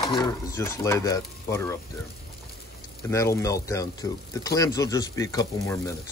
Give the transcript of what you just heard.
Here is just lay that butter up there, and that'll melt down too. The clams will just be a couple more minutes.